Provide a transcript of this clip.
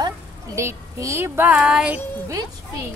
Did he bite? Which finger?